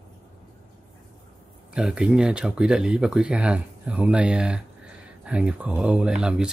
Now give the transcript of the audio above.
Kính chào quý đại lý và quý khách hàng. Hôm nay hàng nhập khẩu Âu lại làm video.